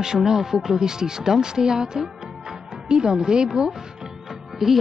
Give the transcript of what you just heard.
Nationaal Folkloristisch Danstheater, Ivan Rebrov, Ria.